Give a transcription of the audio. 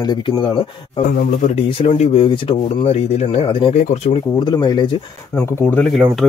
ലഭിക്കുന്നതാണ്. നമ്മളിപ്പോൾ ഒരു ഡീസൽ വണ്ടി ഉപയോഗിച്ചിട്ട് ഓടുന്ന രീതിയിൽ തന്നെ അതിനേക്കാൾ കുറച്ചുകൂടി കൂടുതൽ മൈലേജ് നമുക്ക് കൂടുതൽ കിലോമീറ്റർ.